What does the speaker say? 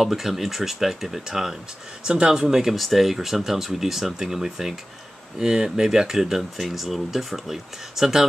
Become introspective at times. Sometimes we make a mistake, or sometimes we do something and we think, maybe I could have done things a little differently. Sometimes